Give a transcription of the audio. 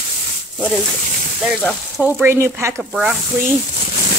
What is, there's a whole brand new pack of broccoli.